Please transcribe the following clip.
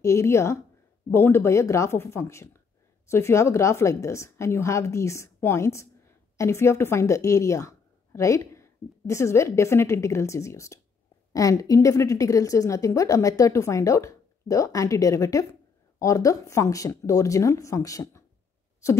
Area bound by a graph of a function. So if you have a graph like this and you have these points, and if you have to find the area, right, this is where definite integrals is used. And indefinite integrals is nothing but a method to find out the antiderivative or the function, the original function. So